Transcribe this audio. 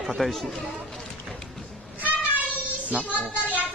硬い石。な。